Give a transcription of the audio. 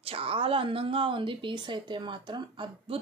చాలా అందంగా ఉంది పీస్ అయితే మాత్రం అద్భుతం.